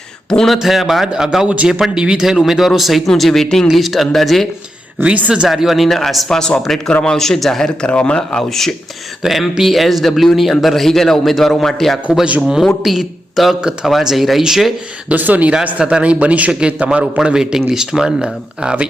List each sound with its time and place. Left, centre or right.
0.3 s speech: centre
0.5 s a man's voice: centre
2.4 s a man's voice: centre
5.0 s a man's voice: right
5.5 s a man's voice: centre
6.2 s a man's voice: centre
7.8 s speech: left
9.2 s a man's voice: centre
15.1 s speech: right
15.8 s a man's voice: centre